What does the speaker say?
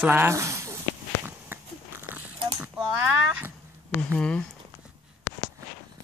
Fly. The fly. Mm-hmm.